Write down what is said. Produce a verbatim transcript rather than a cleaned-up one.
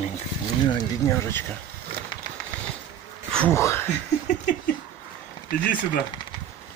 Бедняжечка. Фух. Иди сюда.